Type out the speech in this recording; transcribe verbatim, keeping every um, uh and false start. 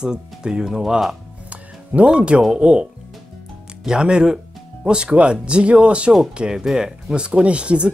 っていうのは、農業をやめる、もしくは事業承継で息子に引き継